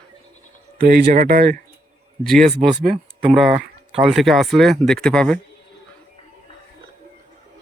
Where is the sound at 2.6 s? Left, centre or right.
Right.